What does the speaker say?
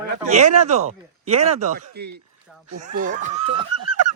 ಏನದು ಏನದು? ಉಪ್ಪು.